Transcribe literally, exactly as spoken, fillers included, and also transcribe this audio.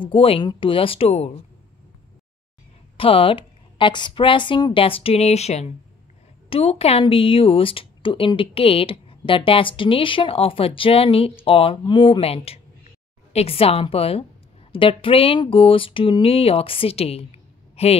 Going to the store. Third, expressing destination. To can be used to indicate the destination of a journey or movement. Example, the train goes to New York City. Here,